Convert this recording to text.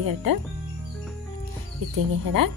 විදිහට. ඉතින් එහෙනම්.